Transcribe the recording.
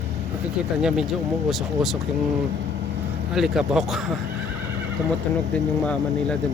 Makikita niya medyo umuusok-usok yung alikabok. Tumutunog din yung mama nila dun.